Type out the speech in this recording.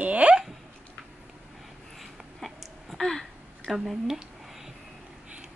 はい。あ、ごめんね。